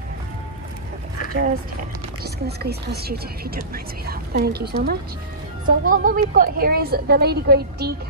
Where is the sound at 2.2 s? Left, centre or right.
Right.